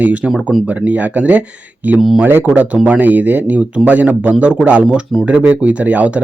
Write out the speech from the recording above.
ಯೋಚನೆ ಮಾಡ್ಕೊಂಡು ಬರ್ನಿ. ಯಾಕಂದರೆ ಇಲ್ಲಿ ಮಳೆ ಕೂಡ ತುಂಬಾ ಇದೆ. ನೀವು ತುಂಬ ಜನ ಬಂದವರು ಕೂಡ ಆಲ್ಮೋಸ್ಟ್ ನೋಡಿರಬೇಕು ಈ ಥರ ಯಾವ ಥರ.